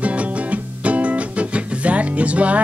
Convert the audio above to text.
That is why.